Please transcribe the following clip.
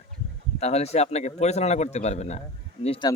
তাহলে সে আপনাকে পরিচালনা করতে পারবে না। জিনিসটা।